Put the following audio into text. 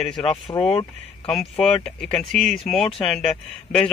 There is rough road, comfort. You can see these modes, and based